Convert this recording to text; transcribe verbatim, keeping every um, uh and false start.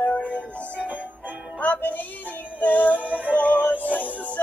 I've been eating them for six or seven.